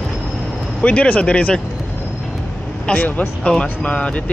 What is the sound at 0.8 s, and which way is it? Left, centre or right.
Speech, left.